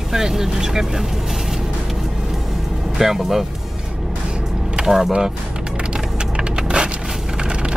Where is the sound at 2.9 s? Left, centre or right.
Centre.